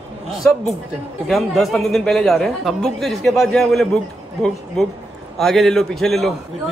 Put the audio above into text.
सब बुक थे, क्योंकि हम 10-15 दिन पहले जा रहे हैं, सब बुक थे। जिसके पास जाए बोले book book book, आगे ले लो पीछे ले लो।